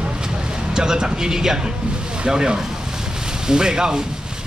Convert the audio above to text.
这个10支你寄对，了了，有买较有。